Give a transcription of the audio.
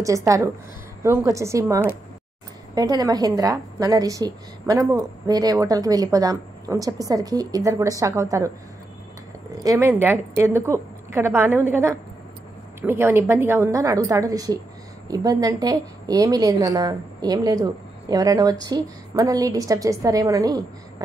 వచ్చేస్తారు. రూమ్కి వచ్చేసి వెంటనే మహేంద్ర, నాన్న రిషి, మనము వేరే హోటల్కి వెళ్ళిపోదాం అని చెప్పేసరికి ఇద్దరు కూడా షాక్ అవుతారు. ఏమైంది డాడ్, ఎందుకు ఇక్కడ బాగానే ఉంది కదా, మీకు ఏమైనా ఇబ్బందిగా ఉందా అని అడుగుతాడు రిషి. ఇబ్బంది అంటే ఏమీ లేదు నాన్న, ఏం లేదు, ఎవరైనా వచ్చి మనల్ని డిస్టర్బ్ చేస్తారేమోనని.